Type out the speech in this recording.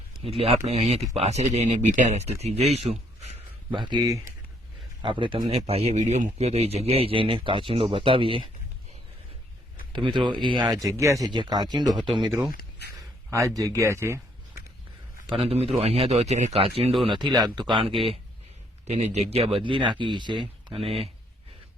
એટલે આપણે અહીંયાથી પાસે જઈને બીજા રસ્તેથી જઈશું. બાકી આપણે તમને ભાઈએ વિડીયો મૂક્યો તો એ જગ્યાએ જઈને કાચિંડો બતાવીએ. તો મિત્રો, એ આ જગ્યા છે જે કાચિંડો હતો મિત્રો, આ જ જગ્યા છે. પરંતુ મિત્રો, અહીંયા તો અત્યારે કાચિંડો નથી લાગતો, કારણ કે તેની જગ્યા બદલી નાખી છે અને.